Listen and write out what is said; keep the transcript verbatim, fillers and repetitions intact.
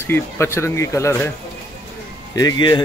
इसकी पचरंगी कलर है। एक ये है।